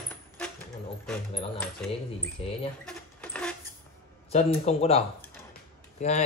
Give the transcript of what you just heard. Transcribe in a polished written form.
Cũng còn ok, về bác nào chế cái gì thì chế nhé. Chân không có đầu. Thứ hai.